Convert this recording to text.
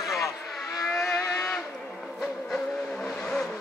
(no speech)